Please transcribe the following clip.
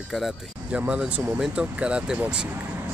Karate, llamado en su momento Karate Boxing.